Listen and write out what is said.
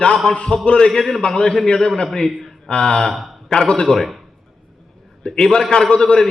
যা পান সবগুলো রেখে দিন, বাংলাদেশে নিয়ে যাবেন আপনি কার্গোতে করে। তো এবার কার্গোতে করে।